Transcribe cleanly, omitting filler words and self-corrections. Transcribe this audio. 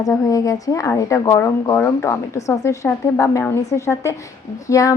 ভাজা হয়ে গেছে। আর এটা গরম গরম টমেটো সসের সাথে বা মেয়োনিজের সাথে।